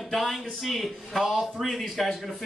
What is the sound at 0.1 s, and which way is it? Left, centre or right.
A man's voice, centre.